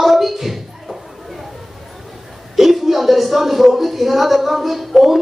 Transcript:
Arabic, if we understand from it in another language, only.